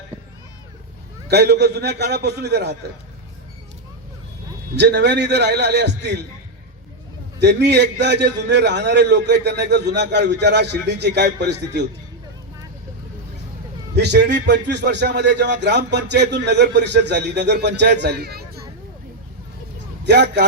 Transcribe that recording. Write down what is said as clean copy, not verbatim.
काही लोक जुन्या काळापासून इथे राहत आहेत. जे नव्याने इथे राहायला आले असतील त्यांनी एकदा जे जुने राहणारे लोक आहेत त्यांना एकदा जुना काळ विचारा, शिर्डीची काय परिस्थिती होती. ही शिर्डी 25 वर्षामध्ये जेव्हा ग्रामपंचायतून नगर परिषद झाली, नगरपंचायत झाली, त्या काळात.